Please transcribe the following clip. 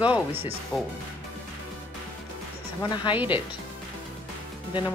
Go with this bone. I want to hide it. And then I